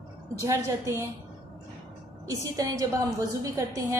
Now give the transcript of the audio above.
झड़ जाते हैं। इसी तरह जब हम वज़ू भी करते हैं।